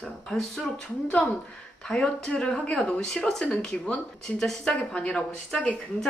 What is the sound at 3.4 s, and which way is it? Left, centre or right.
Speech, left.